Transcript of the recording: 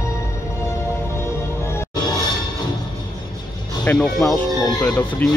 En nogmaals, want dat verdienen.